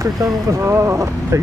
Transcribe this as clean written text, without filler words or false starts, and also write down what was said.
Tunnel. Oh.